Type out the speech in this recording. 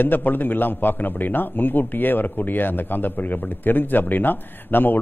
எந்த பழுதும் இல்லாமல் பார்க்கணும் அப்படின்னா முன்கூட்டியே வரக்கூடிய அந்த காந்த புயல்களை பற்றி தெரிஞ்சு அப்படின்னா நம்ம.